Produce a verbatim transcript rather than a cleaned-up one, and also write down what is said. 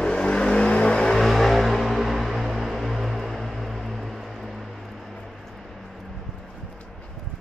(no speech)